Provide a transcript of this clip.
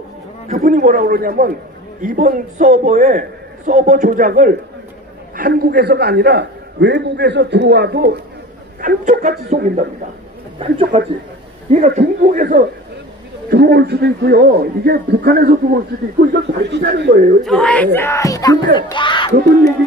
그분이 뭐라고 그러냐면 이번 서버 조작을 한국에서가 아니라 외국에서 들어와도 깜짝같이 속인답니다. 깜짝같이. 그러니까 중국에서 들어올 수도 있고요. 이게 북한에서 들어올 수도 있고 이걸 밝히자는 거예요. 이게. 근데 그분 얘기.